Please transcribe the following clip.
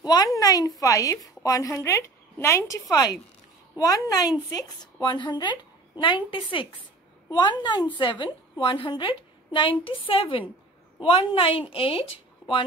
195, 195, 196, 196, 197, 197, 198,